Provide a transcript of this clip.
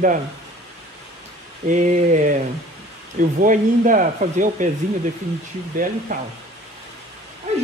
Eu vou ainda fazer o pezinho definitivo dela e tal.